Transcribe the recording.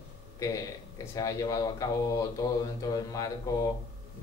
Que se ha llevado a cabo todo dentro del marco.